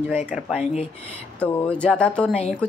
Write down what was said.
Enjoy कर पाएंगे। तो ज़्यादा तो नहीं कुछ।